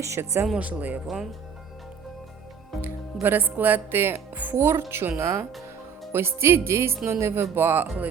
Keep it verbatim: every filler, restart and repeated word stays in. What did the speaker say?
Що це можливо. Бересклети Форчуна, ось ці дійсно невибагливі.